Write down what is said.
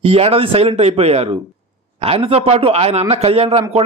ఈ ఏడాది సైలెంట్ అయిపోయారు. ఆయనతో పాటు ఆయన అన్న కళ్యాణ్ రామ్ కూడా.